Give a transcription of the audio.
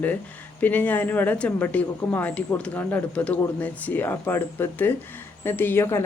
പിന്നെ ഞാനിവിടെ ചെമ്പട്ടിക്കൊക്കെ മാറ്റി കൊടുത്തുകൊണ്ട് അടുപ്പത്ത് കൊടുന്ന് വെച്ച്. അപ്പോൾ അടുപ്പത്ത് തീയൊക്കെ.